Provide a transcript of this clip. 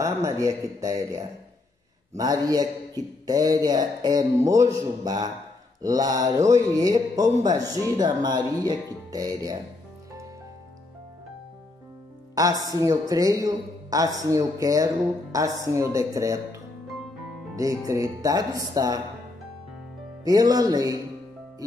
Maria Quitéria. Maria Quitéria é Mojubá, Laroie Pombagira Maria Quitéria. Assim eu creio, assim eu quero, assim eu decreto. Decretado está pela lei.